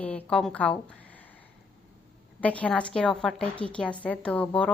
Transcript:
কম খাও। দেখেন আজকের অফারটায় কি কি আছে। তো বড়।